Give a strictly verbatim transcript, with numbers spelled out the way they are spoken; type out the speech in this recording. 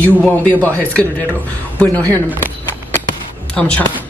You won't be a bald head skittle diddle with no hair in the middle. I'm trying.